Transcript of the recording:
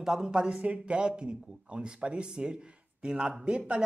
Um parecer técnico, onde esse parecer tem lá detalhadamente.